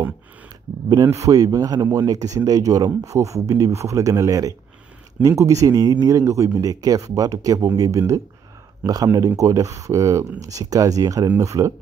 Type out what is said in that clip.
Beneen feuille bi nga xam ne moo nekk ci ndeyjooram, foofu bind bi foofu la gën a leere. Ni nga ko gisee nii, nii rek nga koy bindee. Keef, baatu keef boobu ngay bind, nga xam ne dañ koo def ci case yi nga xam ne neuf la.